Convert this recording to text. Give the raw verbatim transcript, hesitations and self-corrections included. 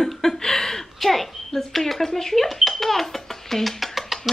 Sure. Let's put your Christmas tree up. Yes. Okay.